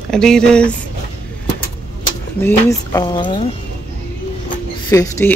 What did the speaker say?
Adidas. These are 50.